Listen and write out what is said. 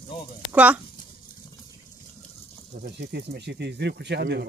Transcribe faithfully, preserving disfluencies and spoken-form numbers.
Qua. دابا شي تيسمع شي تيجري وكلشي غادي يهرب.